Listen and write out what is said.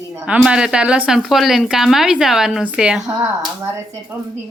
અમારે ત્યાં લસણ ફોલીને કામ આવી જવાનું છે. હા, અમારે છે.